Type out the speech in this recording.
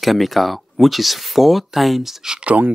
chemical which is 4 times stronger.